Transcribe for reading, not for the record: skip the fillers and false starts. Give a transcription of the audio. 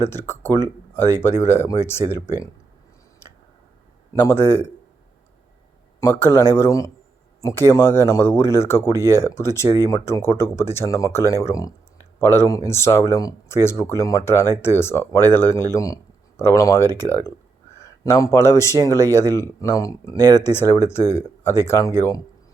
நிமிடத்திற்குள் அதை பதிவிட முயற்சி செய்திருப்பேன். நமது மக்கள் அனைவரும், முக்கியமாக நமது ஊரில் இருக்கக்கூடிய புதுச்சேரி மற்றும் கோட்டக்குப்பத்தை சேர்ந்த மக்கள் அனைவரும் பலரும் இன்ஸ்டாவிலும் ஃபேஸ்புக்கிலும் மற்ற அனைத்து வலைதளங்களிலும் பிரபலமாக இருக்கிறார்கள். நாம் பல விஷயங்களை அதில் நாம் நேரத்தை செலவழித்து அதை காண்கிறோம்.